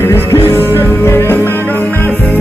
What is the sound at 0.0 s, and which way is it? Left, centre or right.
Music, left.